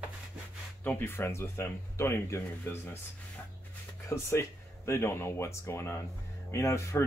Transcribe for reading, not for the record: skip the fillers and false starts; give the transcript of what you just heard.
Don't be friends with them. Don't even give them your business, because they don't know what's going on. I mean, I've heard